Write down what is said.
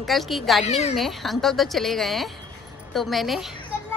Uncle की gardening में uncle तो चले गए हैं, तो मैंने।